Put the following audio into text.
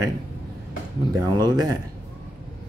Right? I'm gonna download that.